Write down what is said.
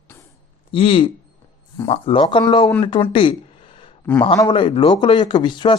ఈ లోకంలో ఉన్నటువంటి మానవుల లోకుల యొక్క విశ్వాస.